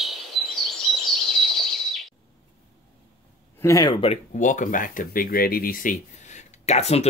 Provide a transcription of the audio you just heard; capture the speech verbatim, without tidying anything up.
Hey everybody, welcome back to Big Red E D C. Got something